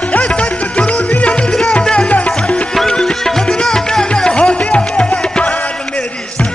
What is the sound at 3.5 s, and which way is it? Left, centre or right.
Music, centre.